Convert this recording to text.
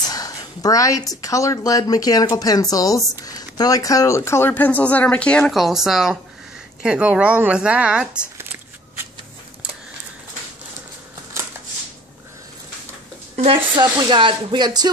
Bright colored lead mechanical pencils. They're like colored pencils that are mechanical, so can't go wrong with that. Next up, we got two.